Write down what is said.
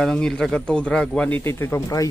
Ng Hill Drag at Toe Drag, 188 ang price.